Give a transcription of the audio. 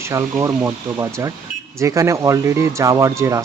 বিশালগড় মধ্যবাজার, যেখানে অলরেডি যাওয়ার যে রাস্তা।